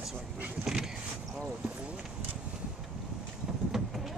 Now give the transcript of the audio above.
So I can go get the power cord.